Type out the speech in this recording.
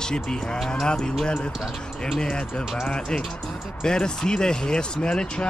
Shit behind, I'll be well if I damn near at the vine. Hey, better see the hair, smell it, try.